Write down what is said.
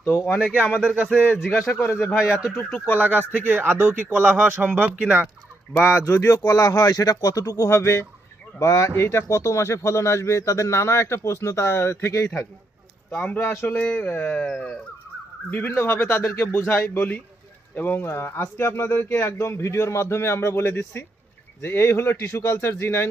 তো অনেকে আমাদের কাছে জিজ্ঞাসা করে যে ভাই, এত টুকটুক কলা গাছ থেকে আদৌ কি কলা হওয়া সম্ভব কিনা, বা যদিও কলা হয় সেটা কতটুকু হবে, বা এইটা কত মাসে ফলন আসবে, তাদের নানা একটা প্রশ্ন তা থেকেই থাকে। তো আমরা আসলে বিভিন্নভাবে তাদেরকে বোঝাই বলি, এবং আজকে আপনাদেরকে একদম ভিডিওর মাধ্যমে আমরা বলে দিচ্ছি যে এই হলো tissue culture G9।